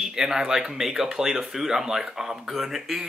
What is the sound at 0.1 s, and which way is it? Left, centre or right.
Speech, centre.